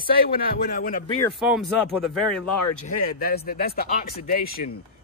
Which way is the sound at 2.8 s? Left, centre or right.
Left.